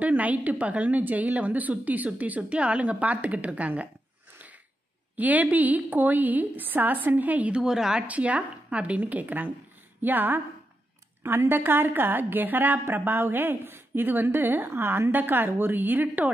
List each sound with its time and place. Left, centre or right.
0.0 s a woman's voice: right
5.1 s a woman's voice: right
7.6 s speech: centre
8.1 s a woman's voice: right
11.2 s a woman's voice: right
15.0 s a woman's voice: right